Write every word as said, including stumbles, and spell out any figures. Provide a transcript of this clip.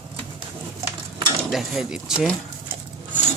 দেখাই দিচ্ছে।